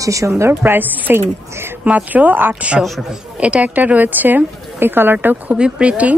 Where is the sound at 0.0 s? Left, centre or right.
Right.